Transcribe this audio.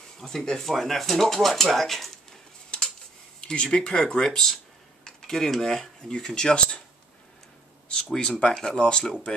I think they're fine. Now if they're not right back, use your big pair of grips, get in there, and you can just squeeze them back that last little bit.